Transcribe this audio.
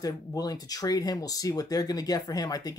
They're willing to trade him. We'll see what they're going to get for him. I think